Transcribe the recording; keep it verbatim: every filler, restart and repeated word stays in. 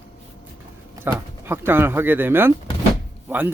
자, 확장을 하게 되면 완전.